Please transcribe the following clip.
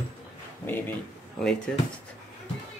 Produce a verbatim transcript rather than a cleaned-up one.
Maybe latest.